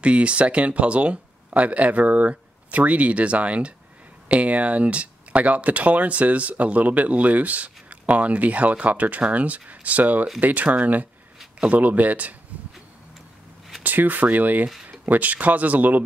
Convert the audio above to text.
The second puzzle I've ever 3D designed, and I got the tolerances a little bit loose on the helicopter turns, so they turn a little bit too freely, which causes a little